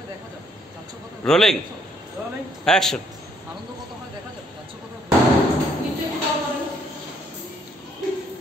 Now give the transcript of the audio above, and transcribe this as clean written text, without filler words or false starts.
Rolling, action.